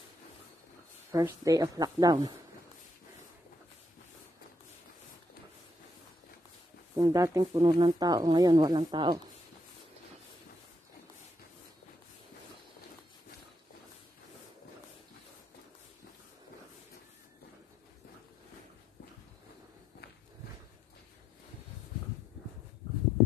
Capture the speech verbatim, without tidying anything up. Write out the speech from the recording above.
First day of lockdown. Yung dating puno ng tao, ngayon walang tao.